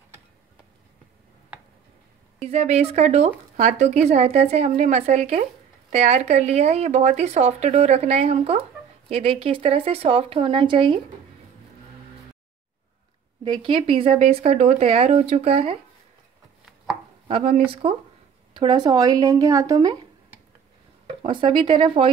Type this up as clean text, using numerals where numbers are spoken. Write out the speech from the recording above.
Pizza base का dough हाथों की सहायता से हमने मसल के तैयार कर लिया है। ये बहुत ही सॉफ्ट डो रखना है हमको। ये देखिए इस तरह से सॉफ्ट होना चाहिए। देखिए पिज़्ज़ा बेस का डो तैयार हो चुका है। अब हम इसको थोड़ा सा ऑयल लेंगे हाथों में और सभी तरफ ऑयल।